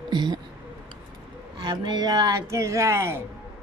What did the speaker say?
आम्ही आकेश आहे.